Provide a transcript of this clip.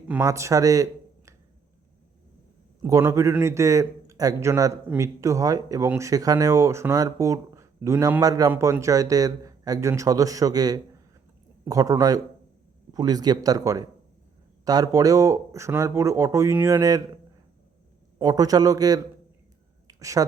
মাতসারে গণপিটুনিতে একজনার মৃত্যু হয় এবং সেখানেও সোনারপুর 2 নম্বর গ্রাম পঞ্চায়েতের একজন সদস্যকে ঘটনায় পুলিশ গ্রেপ্তার করে। তারপরেও সোনারপুর অটো ইউনিয়নের অটো চালকের সাথে।